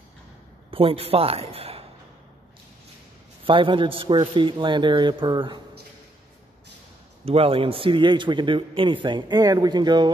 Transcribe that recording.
0.5. 500 square feet land area per dwelling. In CDH, we can do anything, and we can go